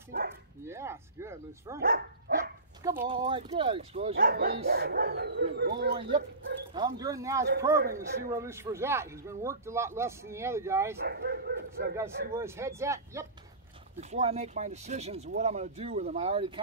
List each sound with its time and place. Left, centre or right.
0.1 s bow-wow: right
0.7 s speech: centre
1.8 s speech: right
2.8 s speech: centre
4.1 s speech: right
6.7 s speech: centre
7.7 s speech: right
8.3 s speech: centre
11.1 s speech: right
12.4 s speech: centre
13.9 s speech: right